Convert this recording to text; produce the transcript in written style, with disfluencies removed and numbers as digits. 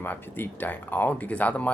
မှာဖြစ်သည့်တိုင်အောင်ဒီကစားသမား။